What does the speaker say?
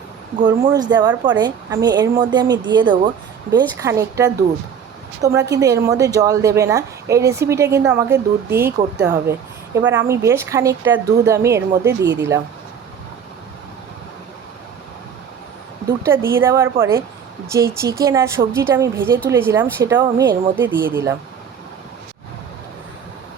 গোলমরিচ দেওয়ার পরে আমি এর মধ্যে দিয়ে দেবো বেশ খানিকটা দুধ। তোমরা কিন্তু এর মধ্যে জল দেবে না, এই রেসিপিটা কিন্তু আমাকে দুধ দিয়েই করতে হবে। এবার আমি বেশ খানিকটা দুধ আমি এর মধ্যে দিয়ে দিলাম। দুধটা দিয়ে দেওয়ার পরে যেই চিকেন আর সবজিটা আমি ভেজে তুলেছিলাম সেটাও আমি এর মধ্যে দিয়ে দিলাম।